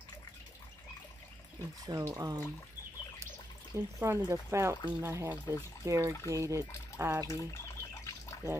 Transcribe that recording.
And so in front of the fountain I have this variegated ivy that